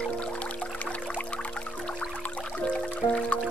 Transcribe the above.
(no speech)